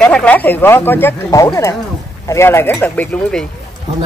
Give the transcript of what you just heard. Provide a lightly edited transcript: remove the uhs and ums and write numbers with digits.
Cá thác lát thì có chất bổ nữa nè, thành ra là rất đặc biệt luôn quý vị.